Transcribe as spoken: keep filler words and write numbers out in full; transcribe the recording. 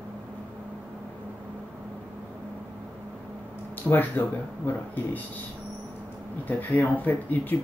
Watchdog, voilà, il est ici. Il t'a créé en fait, et tu